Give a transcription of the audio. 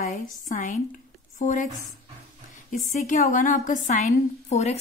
Y sine 4x। इससे क्या होगा ना, आपका साइन 4x।